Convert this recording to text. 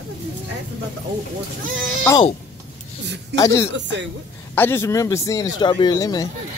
Asking about the Old Orchard. Oh, I just remember seeing the strawberry lemon.